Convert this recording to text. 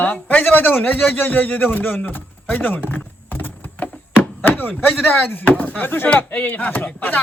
এই যে ভাই দেখুন, এই যে, এই যে, এই যে, এই যে দেখুন, দেখুন, দেখুন। এই দেখুন, এই দেখুন, এই যে দেখা দিছি। 200 টাকা। এই 500।